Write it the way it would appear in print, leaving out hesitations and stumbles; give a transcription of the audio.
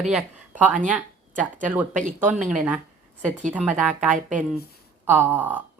เรียกพออันเนี้ยจะหลุดไปอีกต้นหนึ่งเลยนะเศรษฐีธรรมดากลายเป็น